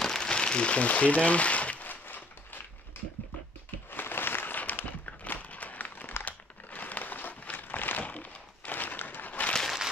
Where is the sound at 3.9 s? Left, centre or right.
Left.